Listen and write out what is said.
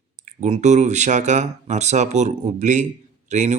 Guntur Visakha, Narsapur Hubli,